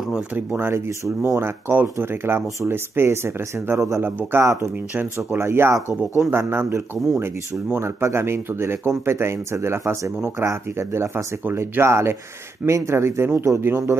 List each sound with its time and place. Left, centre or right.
0.3 s speech: right
0.7 s speech: right
4.9 s speech: right